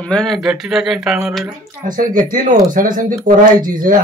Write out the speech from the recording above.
ମାନେ ଗେଟିଟା କାଇଁ ଟାଣ ରହିଲା? ସେ ଗେଟି ନୁହଁ, ସେଟା ସେମିତି କରାହେଇଛି। ସେ।